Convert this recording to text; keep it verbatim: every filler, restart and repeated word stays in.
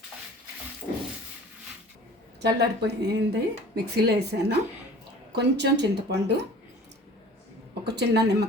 చల్లారిపోయింది, మిక్సీలో వేసాను. కొంచెం చింతపండు, ఒక చిన్న నిమ్మ.